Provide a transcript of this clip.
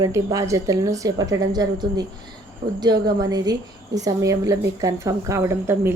బాధ్యతలను చేపట్టడం జరుగుతుంది. ఉద్యోగం అనేది ఈ సమయంలో మీకు కన్ఫర్మ్ కావడంతో మీ.